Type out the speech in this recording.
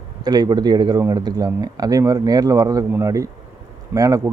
தெளிவுபடுத்தி எடுக்கிறவங்க எடுத்துக்கலாமுங்க. அதே மாதிரி நேரில் வர்றதுக்கு முன்னாடி மேலே.